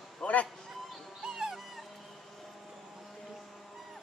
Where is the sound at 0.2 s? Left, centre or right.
Left.